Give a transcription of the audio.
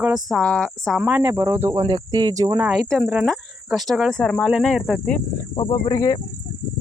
ಸಾಮಾನ್ಯ ಬರೋದು. ಒಂದು ವ್ಯಕ್ತಿ ಜೀವನ ಐತೆ ಅಂದ್ರನ ಕಷ್ಟಗಳ ಸರಮಾಲೆನೇ ಇರ್ತೈತಿ ಒಬ್ಬೊಬ್ಬರಿಗೆ.